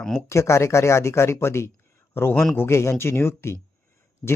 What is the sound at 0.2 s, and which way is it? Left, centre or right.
Speech, left.